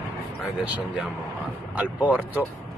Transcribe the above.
Adesso andiamo al porto.